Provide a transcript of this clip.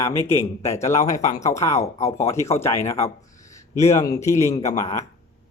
ไม่เก่ง แต่จะเล่าให้ฟังคร่าวๆ เอาพอที่เข้าใจนะครับ เรื่องที่ลิงกับหมา